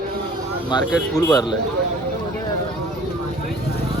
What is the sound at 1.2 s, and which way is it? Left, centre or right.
Speech, centre.